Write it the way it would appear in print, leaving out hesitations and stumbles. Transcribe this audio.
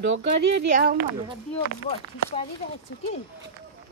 ढोक गरिवरी आउँ भनेर दियो ठिक पारिरहेको छु कि।